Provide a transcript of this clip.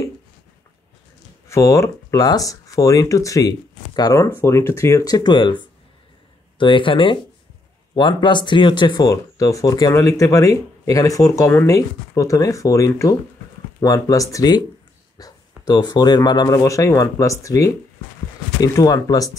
4 plus 4 into 3, কারণ 4 into 3 হচ্ছে 12। তো এখানে 1 প্লাস 3 হচ্ছে 4, তো 4কে আমরা লিখতে পারি, এখানে 4 কমন নেই প্রথমে, 4 ইন্টু 1 প্লাস 3, তো 4-এর মান আমরা বসাই 1 plus 3 into 1 plus.